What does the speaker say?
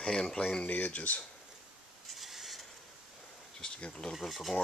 Hand planing the edges just to give a little bit of a more